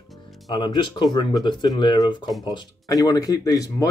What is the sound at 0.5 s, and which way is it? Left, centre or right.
Speech, centre.